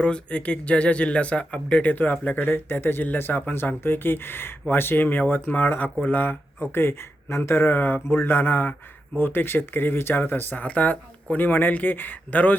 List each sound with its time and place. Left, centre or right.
0.0 s speech: left
2.5 s speech: left
7.5 s speech: left
10.6 s speech: left